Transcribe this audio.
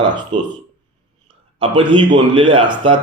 असतोच. आपणही गोंदलेले असतात.